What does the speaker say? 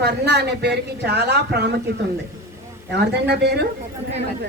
స్వర్ణ అనే పేరుకి చాలా ప్రాముఖ్యత ఉంది. ఎవరిదండి ఆ పేరు?